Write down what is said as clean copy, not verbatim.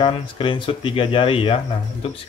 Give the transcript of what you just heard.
Screenshot 3 jari ya. Nah, untuk